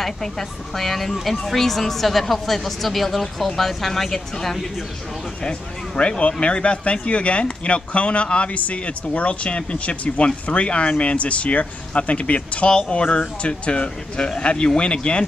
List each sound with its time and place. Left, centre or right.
0.0 s speech: centre
5.4 s speech: left